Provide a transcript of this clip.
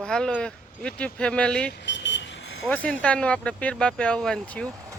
હાલો YouTube family, ઓસિંતાનું આપણે પીર બાપે આવવાનું થયું.